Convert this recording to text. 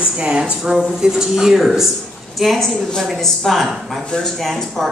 Dance for over 50 years. Dancing with women is fun. My first dance partner.